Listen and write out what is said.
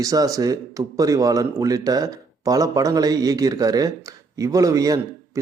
பிசாசு, துப்பறிவாளன் உள்ளிட்ட பல படங்களை இயக்கியிருக்காரு. இவ்வளவு ஏன்,